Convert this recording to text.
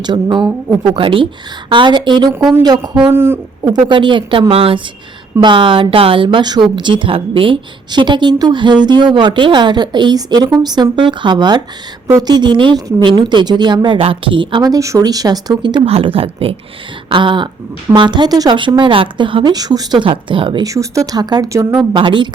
জন্য উপকারী। আর এরকম যখন উপকারী একটা মাছ বা ডাল বা সবজি থাকবে, সেটা কিন্তু হেলদিও বটে। আর এই এরকম সিম্পল খাবার প্রতিদিনের মেনুতে যদি আমরা রাখি, আমাদের শরীর স্বাস্থ্যও কিন্তু ভালো থাকবে। মাথায় তো সবসময় রাখতে হবে সুস্থ থাকতে হবে। সুস্থ থাকার জন্য বাড়ির